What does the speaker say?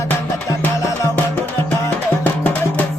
गंगाच्या काळाला मागून ढाल.